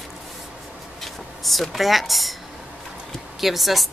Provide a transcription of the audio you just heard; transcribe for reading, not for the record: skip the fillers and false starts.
So that gives us